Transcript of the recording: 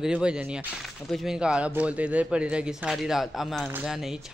मगरिब हो जानी है। मैं कुछ भी नहीं खा रहा, बॉल तो इधर पड़ी रहेगी सारी रात। अब मैं आऊँगा नहीं।